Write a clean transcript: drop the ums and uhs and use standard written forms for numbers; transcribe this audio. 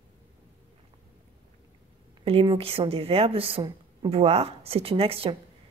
Les mots qui sont des verbes sont boire, c'est une action.